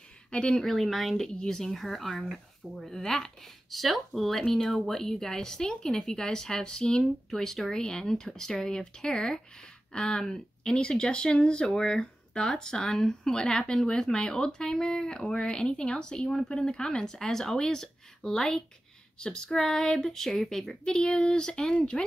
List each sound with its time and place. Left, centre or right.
0.3 s speech: left
0.6 s speech: centre
3.7 s speech: centre
7.2 s speech: centre